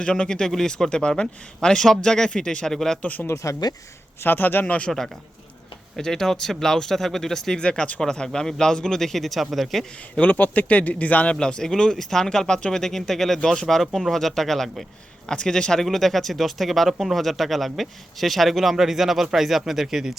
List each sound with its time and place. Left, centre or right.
0.0 s a man's voice: left
4.2 s a man's voice: left
4.9 s speech: centre
10.2 s speech: left
11.3 s speech: centre
15.3 s speech: centre
15.8 s speech: centre